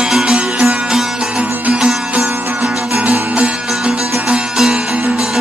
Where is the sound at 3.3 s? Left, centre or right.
Right.